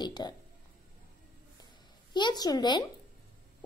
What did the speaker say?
Here children,